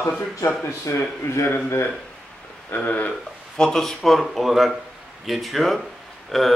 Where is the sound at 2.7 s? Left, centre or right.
Left.